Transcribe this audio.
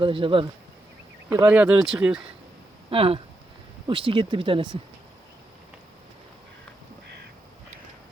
Arkadaşlar bakın. Yukarıya doğru çıkıyor. Aha. Uçtu gitti bir tanesi.